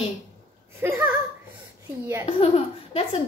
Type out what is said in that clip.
Yes. That's a